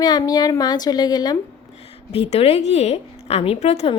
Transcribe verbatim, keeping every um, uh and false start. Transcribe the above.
আমি আর মা চলে গেলাম। ভিতরে গিয়ে আমি প্রথমে।